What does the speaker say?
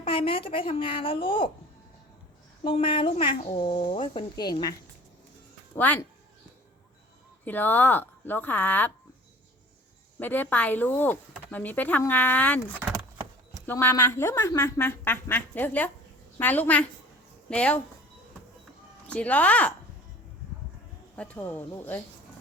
ไปแม่จะไปทำงานแล้วลูก ลงมาลูกมา โอ้ยคนเก่งมา อ้วัน ชิโร่โลครับ ไม่ได้ไปลูกมันมีไปทำงาน ลงมามาเร็วมามามาไปมาเร็วเร็วมาลูกมา เร็ว ชิโร่ ปะโถลูกเอ้ย